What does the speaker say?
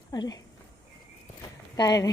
अरे काय रे?